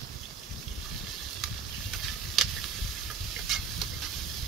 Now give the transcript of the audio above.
(no speech)